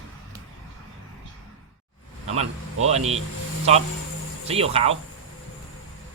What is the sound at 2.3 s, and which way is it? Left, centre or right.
Speech, centre.